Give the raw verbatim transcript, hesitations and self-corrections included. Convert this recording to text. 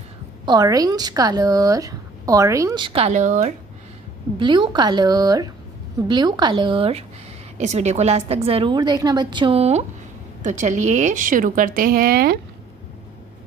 orange colour, orange colour, blue colour, blue colour. इस video को last तक ज़रूर देखना बच्चों। तो चलिए शुरू करते हैं।